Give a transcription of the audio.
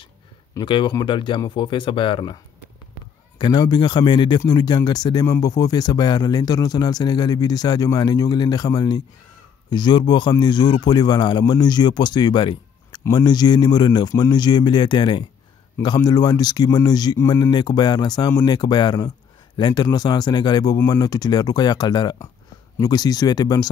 Ñu koy wax mu dal jàmm foofee sa Bayern. Gannaaw bi nga xamee ne def nañu jàngat sa demam ba foofee sa Bayern, l'international sénégalais bii di Sadio Mané, ñoo ngi leen di xamal ni joueur boo xam ne joueur polyvalent la, mën na jouer poste yu bari, mën na jouer numéro 9, mën na jouer milieu terrain. Nga xam ne Lewandowski mën na nekk Bayern sans mu nekk Bayern, l'international sénégalais boobu mën na titulaire, du ko yàqal dara. Ñu ko siy souhaiter bonne.